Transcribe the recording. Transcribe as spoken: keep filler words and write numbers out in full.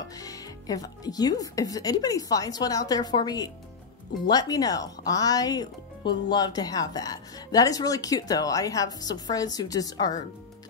If you, if anybody finds one out there for me, let me know. I would love to have that. That is really cute though. I have some friends who just are